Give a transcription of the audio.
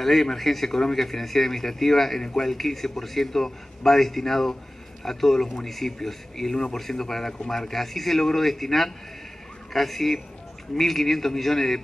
La Ley de Emergencia Económica, Financiera y Administrativa, en el cual el 15% va destinado a todos los municipios y el 1% para la comarca. Así se logró destinar casi 1.500 millones de